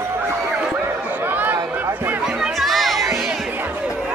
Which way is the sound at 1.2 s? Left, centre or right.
Right.